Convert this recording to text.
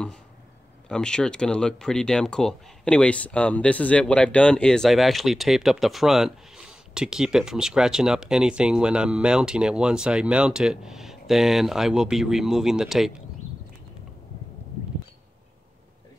I'm sure it's going to look pretty damn cool. Anyways, this is it. What I've done is I've actually taped up the front to keep it from scratching up anything when I'm mounting it. Once I mount it, then I will be removing the tape.